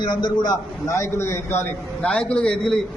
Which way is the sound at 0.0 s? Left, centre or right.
Left.